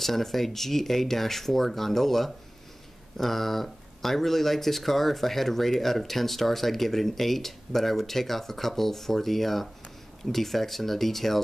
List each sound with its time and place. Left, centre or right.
0.0 s speech: centre